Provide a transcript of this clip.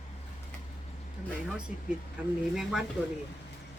จั่งใดเฮาสิปิดอันนี้แมงวันตัวนี้